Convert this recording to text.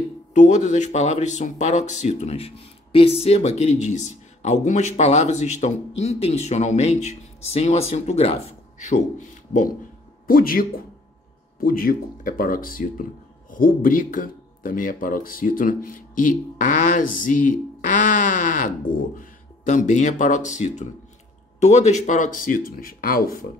Todas as palavras são paroxítonas. Perceba que ele disse, algumas palavras estão intencionalmente sem o acento gráfico. Show. Bom, pudico é paroxítona. Rubrica também é paroxítona. E aziago também é paroxítona. Todas paroxítonas. Alfa.